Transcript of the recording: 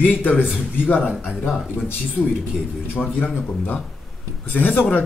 위에 있다 그래서 위가 아니라 이건 지수 이렇게 얘기해요. 중학교 1학년 겁니다. 그래서 해석을 할